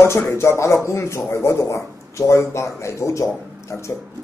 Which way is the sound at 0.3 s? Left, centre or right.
Left.